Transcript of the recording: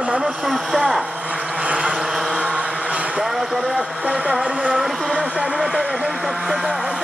守っていった。さあ、これはしっかりと堀が守りきりました。見事予選トップ。